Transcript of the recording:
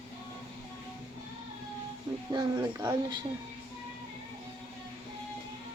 Wait lang, nag-ano siya.